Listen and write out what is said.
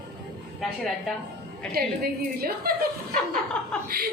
রাসের আড্ডা। ট্যাটু দেখিয়ে দিল।